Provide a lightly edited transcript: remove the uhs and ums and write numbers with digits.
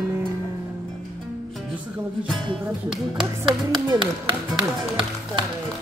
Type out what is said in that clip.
С экологической тропой. Ну как современно, Давай. Старая.